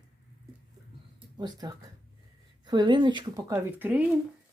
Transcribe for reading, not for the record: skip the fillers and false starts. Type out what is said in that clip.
Ось так. Хвилиночку, поки відкриємо.